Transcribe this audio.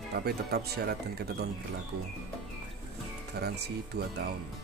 Tapi tetap syarat dan ketentuan berlaku. Garansi 2 tahun.